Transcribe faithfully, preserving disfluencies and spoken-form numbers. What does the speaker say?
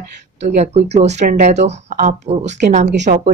तो या कोई क्लोज फ्रेंड है तो आप उसके नाम की शॉप।